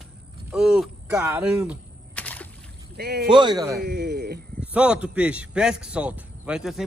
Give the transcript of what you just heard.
Ô, caramba. Foi, galera. Solta o peixe, pesca e solta. Vai ter sempre.